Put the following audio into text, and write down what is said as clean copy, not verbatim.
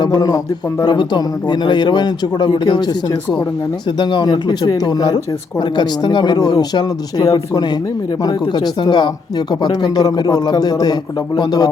డబ్బులను ప్రభుత్వం ఈ నెల 20 నుంచి కూడా విడుదల చేసేందుకు సిద్ధంగా ఉన్నట్లు చెప్తూ ఉన్నారు. మరి ఖచ్చితంగా మీరు ఈ విషయాలను దృష్టిలో పెట్టుకొని మనకు ఖచ్చితంగా ఈ యొక్క పథకం ద్వారా మీరు లబ్ధి అయితే పొందవచ్చు.